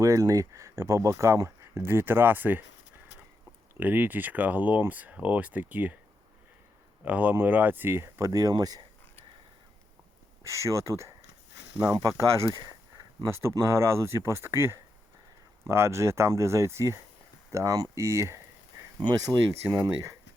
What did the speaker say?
Будівельний, по бокам дві траси, річечка, гломс, ось такі агломерації. Подивимось, що тут нам покажуть наступного разу ці пастки. Адже там, де зайці, там і мисливці на них.